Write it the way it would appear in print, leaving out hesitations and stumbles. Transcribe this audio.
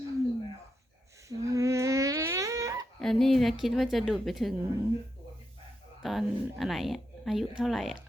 อันนี้นะคิดว่าจะดูดไปถึง ตอนอะไรอะอายุเท่าไหร่อะ